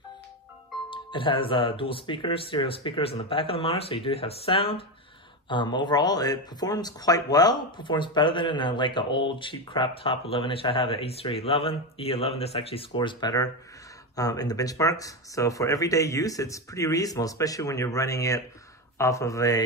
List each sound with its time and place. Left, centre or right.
0.8 s speech: centre